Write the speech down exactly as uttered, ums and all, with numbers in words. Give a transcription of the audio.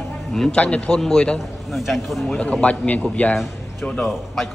ចាញ់ទៅធុនមួយទៅ នឹងចាញ់ធុនមួយ ក្បាច់មានគ្រប់យ៉ាង ចូលដល់បាច់។